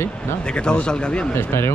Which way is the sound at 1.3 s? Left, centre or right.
Left.